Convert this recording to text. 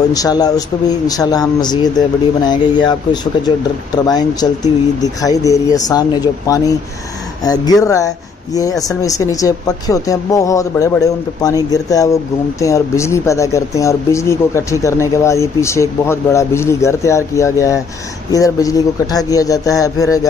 इंशाल्लाह उस पर भी इंशाल्लाह हम मज़ीद वीडियो बनाएंगे। ये आपको इस वक्त जो टरबाइन चलती हुई दिखाई दे रही है, सामने जो पानी गिर रहा है, ये असल में इसके नीचे पखे होते हैं बहुत बड़े बड़े, उन पर पानी गिरता है, वो घूमते हैं और बिजली पैदा करते हैं। और बिजली को इकट्ठी करने के बाद ये पीछे एक बहुत बड़ा बिजली घर तैयार किया गया है, इधर बिजली को इकट्ठा किया जाता है, फिर।